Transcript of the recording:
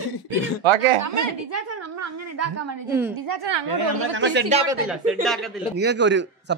Okay. Disaster നമ്മൾ അങ്ങനെ ഇതാക്കാൻ വേണ്ടി ഡിസാസ്റ്റർ അങ്ങോട്ട്. നിങ്ങൾക്ക് ഒരു.